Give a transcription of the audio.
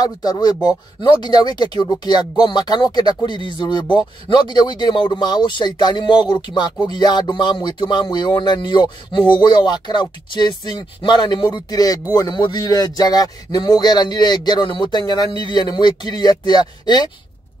Waruta rwĩmbo no nginya wĩke kĩũndũ kĩa ngoma, kana ũkĩenda kũ release rwĩmbo no nginya ũingĩre maũndũ ma ũcaitani, mogũrũki ma kũgia andũ, ma mwĩtio, ma mwĩyonanio, mũhũgũyo wa clout chasing, mara nĩ mũrutire nguo, nĩ mũthire njaga, nĩ mũgeranire ngero, nĩ mũteng'eranirie, nĩ mwĩkirie atĩa.